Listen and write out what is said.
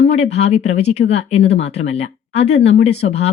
നമ്മുടെ ഭാവി പ്രവചിക്കുക എന്നത് മാത്രമല്ല, അത് നമ്മുടെ സ്വഭാവ.